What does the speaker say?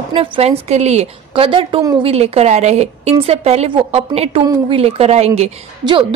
अपने फैंस के लिए गदर 2 मूवी लेकर आ रहे हैं। इनसे पहले वो अपने 2 मूवी लेकर आएंगे जो।